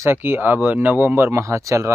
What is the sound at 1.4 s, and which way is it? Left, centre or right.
Speech, right.